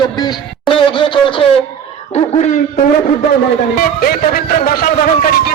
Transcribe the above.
24 এগিয়ে চলছে ধূপগুড়ি পৌর ফুটবল ময়দানে। এই পবিত্র মশাল বহনকারী।